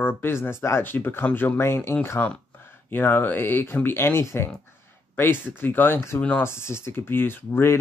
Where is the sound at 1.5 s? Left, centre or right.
Left.